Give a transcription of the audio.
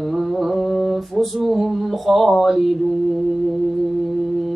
أنفسهم خالدون.